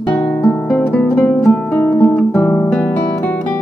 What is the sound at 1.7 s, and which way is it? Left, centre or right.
Guitar, left.